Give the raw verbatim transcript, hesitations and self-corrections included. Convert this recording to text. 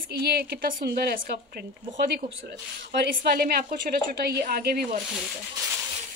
ये कितना सुंदर है इसका प्रिंट, बहुत ही खूबसूरत। और इस वाले में आपको छोटा छोटा ये आगे भी वर्क मिलता है।